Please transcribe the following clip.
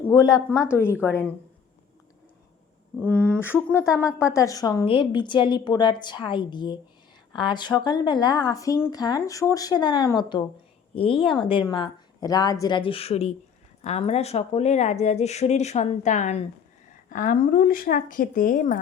গোলাপ মা তৈরি করেন শুকনো তামাক পাতার সঙ্গে বিচালি পোড়ার ছাই দিয়ে। আর সকালবেলা আফিং খান সর্ষে দানার মতো। এই আমাদের মা রাজরাজেশ্বরী। আমরা সকলে রাজরাজেশ্বরীর সন্তান। আমরুল শাক খেতে মা।